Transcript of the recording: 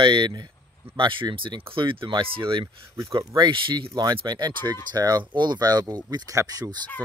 Mushrooms that include the mycelium. We've got reishi, lion's mane and turkey tail, all available with capsules from